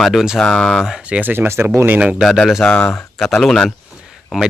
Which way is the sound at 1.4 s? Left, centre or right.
Right.